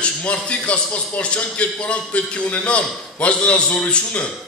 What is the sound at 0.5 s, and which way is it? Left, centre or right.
Speech, left.